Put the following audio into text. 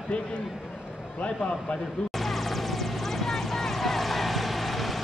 Taking fly past by the two.